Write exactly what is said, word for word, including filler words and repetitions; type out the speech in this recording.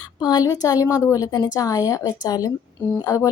പാൽ വെച്ചാലും അതുപോലെ തന്നെ ചായ വെച്ചാലും അതുപോലെ.